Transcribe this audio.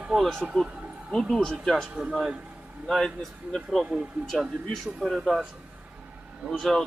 Поле, що тут, ну, дуже тяжко, навіть не пробую включати більшу передачу. Вже.